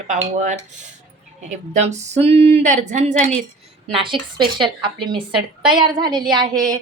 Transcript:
Power एकदम सुंदर झणझणीत नाशिक स्पेशल आपली मिसळ तयार झालेली आहे.